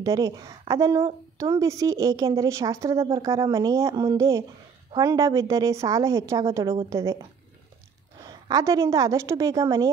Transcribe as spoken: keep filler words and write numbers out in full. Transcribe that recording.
ಇದ್ದರೆ ಅದನ್ನು ತುಂಬಿಸಿ. ಏಕೆಂದರೆ ಶಾಸ್ತ್ರದ ಪ್ರಕಾರ ಮನೆಯ ಮುಂದೆ ಹೊಂಡ ಬಿದ್ದರೆ ಸಾಲ ಹೆಚ್ಚಾಗತೊಡಗುತ್ತದೆ. ಆದ್ದರಿಂದ ಆದಷ್ಟು ಬೇಗ ಮನೆಯ.